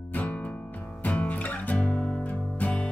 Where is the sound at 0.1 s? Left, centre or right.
Left.